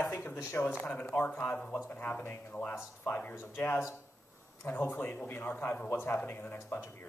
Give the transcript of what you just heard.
I think of the show as kind of an archive of what's been happening in the last 5 years of jazz, and hopefully it will be an archive of what's happening in the next bunch of years.